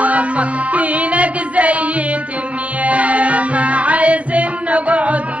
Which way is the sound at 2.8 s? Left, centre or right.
Right.